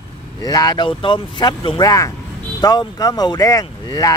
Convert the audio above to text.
là đầu tôm sắp rụng ra. Tôm có màu đen là